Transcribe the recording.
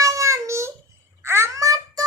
আমি, আমার তো।